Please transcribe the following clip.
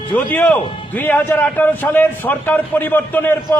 যদিও 2018 সালের সরকার পরিবর্তনের পর।